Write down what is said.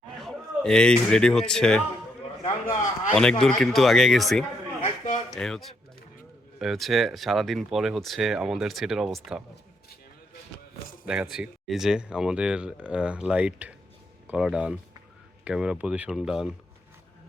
এই রেডি হচ্ছে, অনেক দূর কিন্তু আগে গেছি। এই হচ্ছে সারাদিন পরে হচ্ছে আমাদের সেটের অবস্থা দেখাচ্ছি। এই যে আমাদের লাইট করা ডান, ক্যামেরা পজিশন ডান।